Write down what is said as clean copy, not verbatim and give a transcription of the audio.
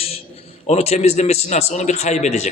Onu temizlemesi nasıl? Onu bir kaybedecek.